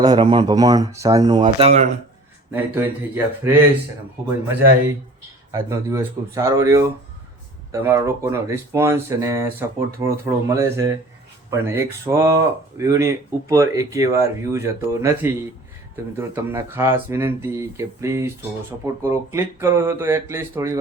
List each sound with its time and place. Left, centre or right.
0.0 s speech: centre
2.5 s speech: centre
5.5 s speech: centre